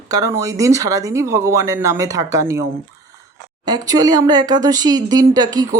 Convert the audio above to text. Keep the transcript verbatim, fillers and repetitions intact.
কারণ ওই দিন সারাদিনই ভগবানের নামে থাকা নিয়ম। অ্যাকচুয়ালি আমরা একাদশী দিনটা কী করি?